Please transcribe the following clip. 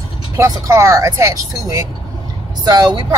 plus a car attached to it. So we